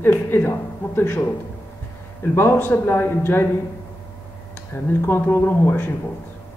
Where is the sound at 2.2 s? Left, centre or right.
Left.